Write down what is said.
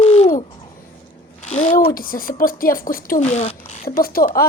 Не дивуйтеся, це просто я в костюмі. Це просто.